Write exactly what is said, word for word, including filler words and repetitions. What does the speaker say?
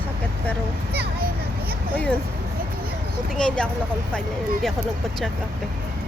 Sakit pero, ayun. Buti nga hindi ako na-confine ngayon. Hindi ako nagpa-check up eh.